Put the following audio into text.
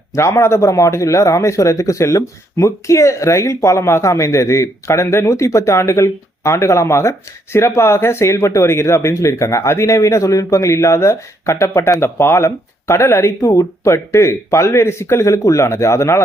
ராமநாதபுரம் மாவட்டத்தில் உள்ள ராமேஸ்வரத்துக்கு செல்லும் முக்கிய ரயில் பாலமாக அமைந்தது. கடந்த 110 ஆண்டுகாலமாக சிறப்பாக செயல்பட்டு வருகிறது அப்படின்னு சொல்லியிருக்காங்க. அதிநவீன தொழில்நுட்பங்கள் இல்லாத கட்டப்பட்ட அந்த பாலம் கடல் அரிப்பு உட்பட்டு பல்வேறு சிக்கல்களுக்கு உள்ளானது. அதனால்